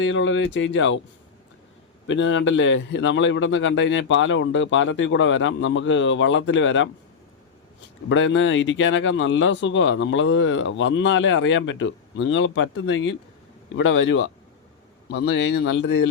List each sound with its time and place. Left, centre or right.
0.0 s speech: left
2.0 s speech: left
8.1 s a man's voice: left